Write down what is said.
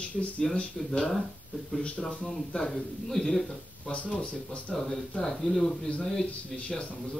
Стеночкой, да, как при штрафном. Так, ну, директор поставил всех, поставил, говорит, так, или вы признаетесь, или сейчас там вызываю.